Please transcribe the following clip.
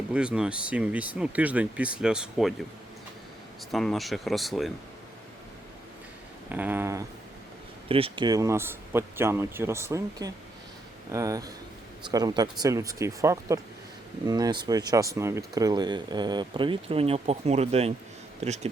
Приблизно 7-8, ну, тиждень після сходів. Стан наших рослин. Трішки у нас підтягнуті рослинки. Скажімо так, це людський фактор. Не своєчасно відкрили провітрювання в похмурий день. Трішки.